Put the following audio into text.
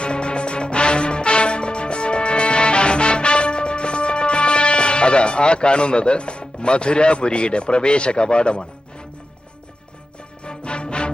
അതാ ആ കാണുന്നത് മധുരാപുരിയുടെ പ്രവേശ കവാടമാണ്.